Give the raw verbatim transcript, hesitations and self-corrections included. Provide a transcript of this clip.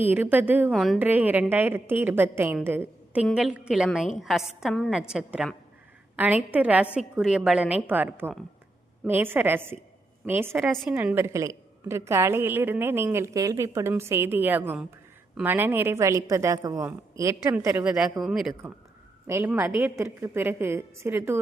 இருபது ஒன்று இரண்டாயிரத்தி இருபத்தைந்து திங்கட்கிழமை, ஹஸ்தம் நட்சத்திரம். அனைத்து ராசிக்குரிய பலனை பார்ப்போம். மேசராசி. மேசராசி நண்பர்களே, இன்று காலையிலிருந்தே நீங்கள் கேள்விப்படும் செய்தியாவும் மனநிறைவு அளிப்பதாகவும் ஏற்றம் தருவதாகவும் இருக்கும். மேலும் மதியத்திற்கு பிறகு சிறு.